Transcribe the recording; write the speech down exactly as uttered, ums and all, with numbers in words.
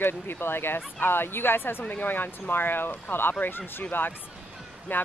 Good in people, I guess. Uh, you guys have something going on tomorrow called Operation Shoebox. Now.